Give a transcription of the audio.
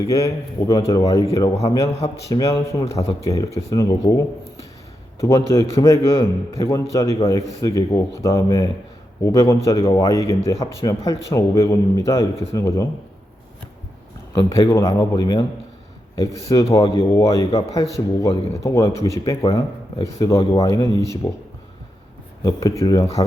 X개, 500원짜리 Y개라고 하면 합치면 25개 이렇게 쓰는 거고, 두 번째 금액은 100원짜리가 X개고 그 다음에 500원짜리가 Y개인데 합치면 8,500원입니다. 이렇게 쓰는 거죠. 그럼 100으로 나눠버리면 X 더하기 5Y가 85가 되겠네. 동그라미 두 개씩 뺄 거야. X 더하기 Y는 25. 옆에 줄이랑.